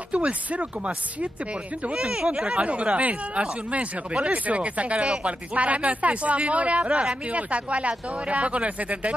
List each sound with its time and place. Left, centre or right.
0.1 s speech: right
2.0 s speech: centre
2.6 s speech: right